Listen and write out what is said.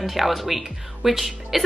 hours a week, which is